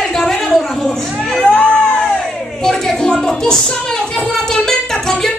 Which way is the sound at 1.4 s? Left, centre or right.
Left.